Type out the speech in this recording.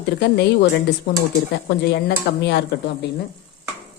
ஊற்றிருக்கேன். நெய் ஒரு 2 ஸ்பூன் ஊற்றிருக்கேன். கொஞ்சம் எண்ணெய் கம்மியாக இருக்கட்டும் அப்படின்னு.